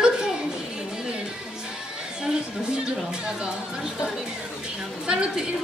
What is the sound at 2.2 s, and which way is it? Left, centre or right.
A woman's voice, centre.